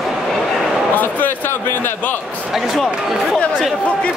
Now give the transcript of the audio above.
That's the first time I've been in that box. And guess what? We fucked it.